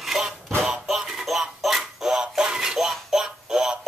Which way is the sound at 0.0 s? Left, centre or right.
Centre.